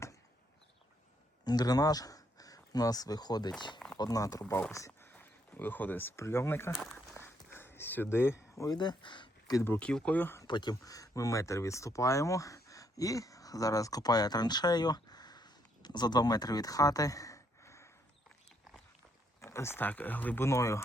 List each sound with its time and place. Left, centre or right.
1.5 s speech: left
3.9 s speech: left
4.9 s a sound: left
5.1 s speech: left
7.2 s a sound: left
8.6 s speech: left
9.8 s speech: centre
10.4 s speech: left
19.4 s a sound: left
19.9 s speech: left
20.4 s speech: left